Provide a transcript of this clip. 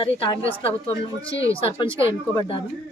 కాంగ్రెస్ ప్రభుత్వం నుంచి సర్పంచ్గా ఎన్నుకోబడ్డాను.